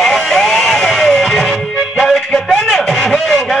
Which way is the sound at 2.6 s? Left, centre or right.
Centre.